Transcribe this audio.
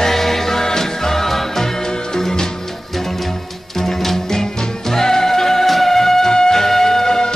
Favors from you.